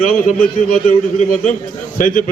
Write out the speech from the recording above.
గ్రామ సంబంధించి మాత్రం మాత్రం.